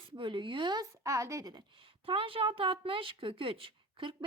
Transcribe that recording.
Bölü 100 elde edilir. Tanjant 60 kök 3. 45.